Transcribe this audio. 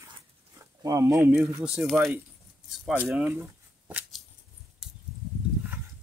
Com a mão mesmo você vai espalhando.